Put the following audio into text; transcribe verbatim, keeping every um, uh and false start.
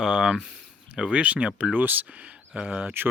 Вишня плюс.